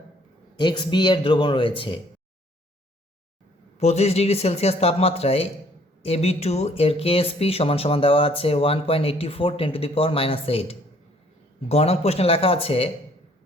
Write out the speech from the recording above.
XB এর দ্রবণ রয়েছে। 25 ডিগ্রি সেলসিয়াস তাপমাত্রায় AB2 এর কেএসপি সমান সমান দেওয়া আছে 1.84 10 to the power -8। গ নং প্রশ্নে লেখা আছে।